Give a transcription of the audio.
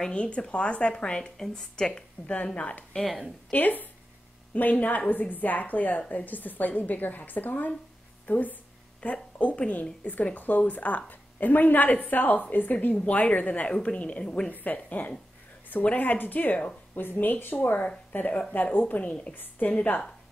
I need to pause that print and stick the nut in. If my nut was exactly just a slightly bigger hexagon, that opening is going to close up, and my nut itself is going to be wider than that opening and it wouldn't fit in. So what I had to do was make sure that that opening extended up.